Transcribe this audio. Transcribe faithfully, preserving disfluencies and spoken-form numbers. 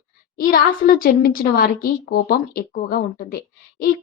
ఈ రాశిలో జన్మించిన వారికి కోపం ఎక్కువగా ఉంటుంది. ఈ